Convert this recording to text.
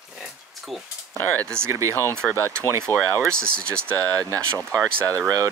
Yeah, it's cool. All right, this is going to be home for about 24 hours. This is just a national park side of the road.